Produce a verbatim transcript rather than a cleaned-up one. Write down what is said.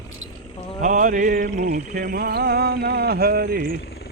हरे मुखे म्हणा हरी.